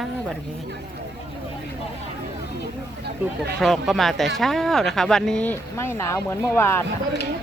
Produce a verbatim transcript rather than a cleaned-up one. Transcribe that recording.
วันนี้ ผู้ปกครองก็มาแต่เช้านะคะ วันนี้ไม่หนาวเหมือนเมื่อวานนะคะ